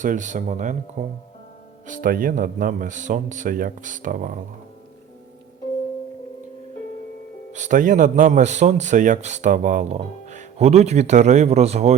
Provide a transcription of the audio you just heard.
Василь Симоненко. Встає над нами сонце, як вставало. Встає над нами сонце, як вставало, гудуть вітери в.